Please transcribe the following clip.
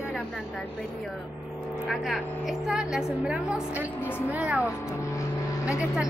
De la planta, el periodo. Acá, esta la sembramos el 19 de agosto. Ven que están